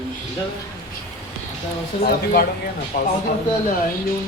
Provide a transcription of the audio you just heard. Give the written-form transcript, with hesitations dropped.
आता सगळं पावती काढून घ्या ना, पावती. पावती फक्त लिहून.